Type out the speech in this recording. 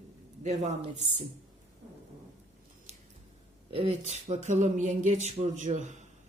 Devam etsin. Evet, bakalım Yengeç Burcu.